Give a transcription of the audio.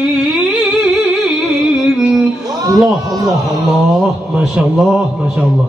Allah, Allah, Allah, Masya Allah, Masya Allah.